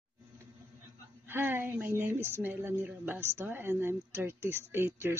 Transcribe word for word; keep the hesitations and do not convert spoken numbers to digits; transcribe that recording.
Hi, my name is Melanie Rabasto and I'm thirty-eight years